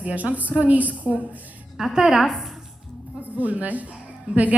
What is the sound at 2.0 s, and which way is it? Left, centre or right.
Speech, centre.